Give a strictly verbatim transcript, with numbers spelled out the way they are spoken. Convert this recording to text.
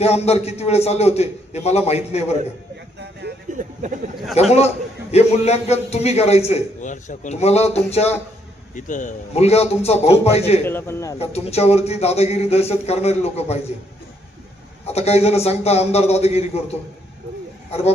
ते आमदार किती वेळेस आले होते हे मला माहित नाही बरं का. त्यामुळं हे मूल्यांकन तुम्ही करायचंय. तुम्हाला तुमच्या मुलगा, तुमचा भाऊ पाहिजे का तुमच्यावरती दादागिरी, दहशत करणारे लोक पाहिजे? आता काही जण सांगता आमदार दादागिरी करतो. अरे बाबा.